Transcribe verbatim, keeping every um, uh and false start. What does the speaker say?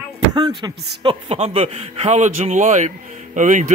Burnt himself on the halogen light. I think.